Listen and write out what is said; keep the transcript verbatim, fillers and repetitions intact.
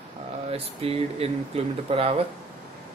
uh, speed in kilometer per hour.